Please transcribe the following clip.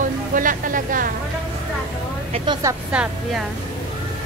Wala talaga. Walang isda doon. Ito, sapsap. Yeah.